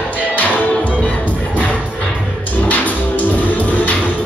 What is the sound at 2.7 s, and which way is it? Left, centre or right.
Music, left.